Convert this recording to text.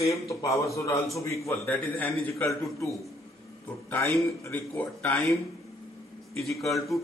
Same, तो power should also be equal, that is n is equal to 2. तो time is equal to.